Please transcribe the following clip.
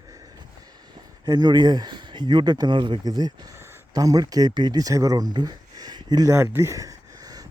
என்னுடைய YouTube channel இருக்குது, Tamil KPT 01. இல்லாட்டி.